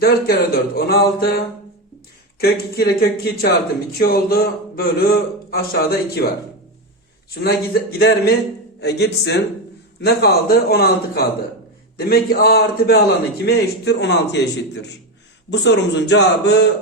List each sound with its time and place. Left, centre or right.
0.0 s a man's voice: left
2.4 s a man's voice: left
7.4 s a man's voice: left